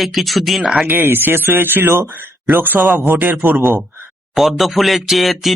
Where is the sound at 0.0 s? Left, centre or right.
Centre.